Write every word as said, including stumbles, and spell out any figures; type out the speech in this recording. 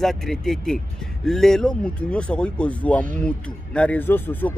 Traité te. Lelo mutu nyonso akoki kozwa mutu na réseaux sociaux.